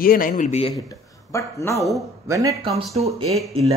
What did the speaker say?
A9 will be a hit. But now when it comes to A11,